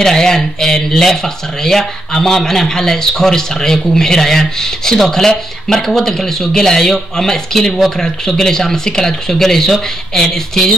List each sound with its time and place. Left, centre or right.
0.0 s speech: centre